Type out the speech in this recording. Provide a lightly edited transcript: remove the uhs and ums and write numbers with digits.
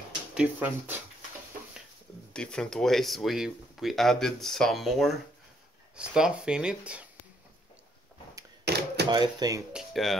Different ways we added some more stuff in it. I think.